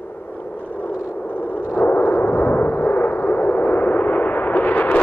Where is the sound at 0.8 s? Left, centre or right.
Left.